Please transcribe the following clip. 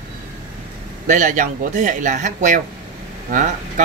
Đây là dòng của thế hệ là Haswell. Đó.